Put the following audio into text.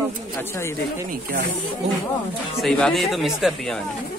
अच्छा ये देखे नहीं क्या है? सही बात है, ये तो मिस कर दिया मैंने।